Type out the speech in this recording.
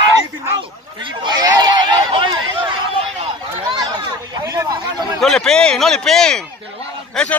No le peguen, no le peguen. Eso.